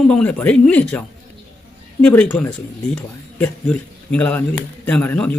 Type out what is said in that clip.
ပေါင်းနဲ့ဗရိတ်နှစ်ကြောင်နှစ်ပရိတ်ထွက်မယ်ဆိုရင်၄ထွာကဲမျိုးတွေမင်္ဂလာပါမျိုးတွေတန်ပါတယ်နော်။